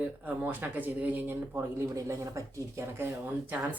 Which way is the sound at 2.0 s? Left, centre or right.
Right.